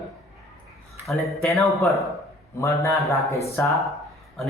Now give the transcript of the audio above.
અને તેના ઉપર મરનાર રાકેશ શાહ અને